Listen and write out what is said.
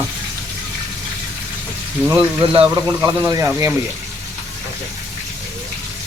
നിങ്ങൾ ഇതെല്ലാം അവിടെ കൊണ്ട് കളഞ്ഞെന്ന് അറിയാൻ വയ്യ.